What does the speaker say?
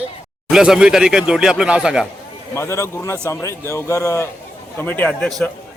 आपल्या समिती त्या ठिकाणी जोडली, आपलं नाव सांगा. माझं नाव गुरुनाथ सांबरे, देवघर कमिटी अध्यक्ष.